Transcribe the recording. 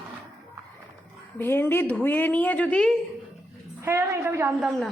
ভেন্ডি ধুয়ে নিয়ে যদি, হ্যাঁ না, এটা আমি জানতাম না।